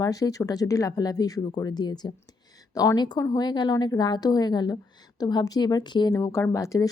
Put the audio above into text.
সেই ছোটাছুটি লাফালাফি শুরু করে দিয়েছে। তো অনেকক্ষণ হয়ে গেল, অনেক রাতও হয়ে গেল, তো ভাবছি এবার খেয়ে নেবো, কারণ বাচ্চাদের।